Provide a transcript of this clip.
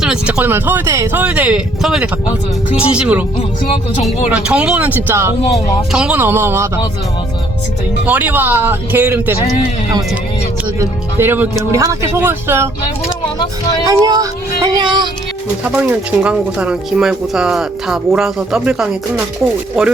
진짜 거짓말 서울대 갔다. 맞아요. 진심으로. 그만큼 정보를 정보는 진짜 어마어마. 정보는 어마어마하다. 맞아요, 맞아요. 진짜 머리와 게으름 때문에. 에이. 아무튼 저도 내려볼게요. 우리 하나께 수고했어요. 네, 고생 많았어요. 안녕, 안녕. 3학년 중간고사랑 기말고사 다 몰아서 더블 강의 끝났고 월요일.